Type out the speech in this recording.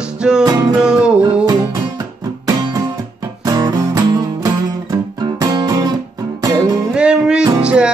Don't know. And every time.